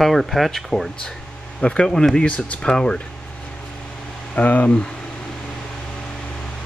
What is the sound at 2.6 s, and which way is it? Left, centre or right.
Speech, centre.